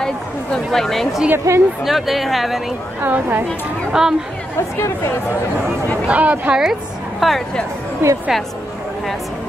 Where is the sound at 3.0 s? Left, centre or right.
Right.